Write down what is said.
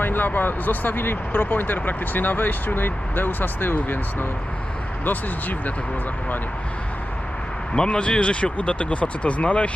Minelaba, zostawili ProPointer praktycznie na wejściu, no i Deusa z tyłu, więc no dosyć dziwne to było zachowanie. Mam nadzieję, że się uda tego faceta znaleźć.